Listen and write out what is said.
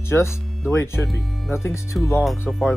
Just the way it should be. Nothing's too long so far.